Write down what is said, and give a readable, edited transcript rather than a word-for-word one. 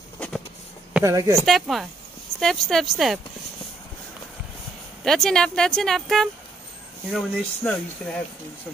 No, like this. Step one. Step, step, step. That's enough, that's enough. Come. You know, when there's snow, he's going to have some.